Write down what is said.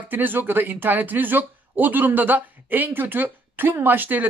Vaktiniz yok ya da internetiniz yok. O durumda da en kötü tüm maç.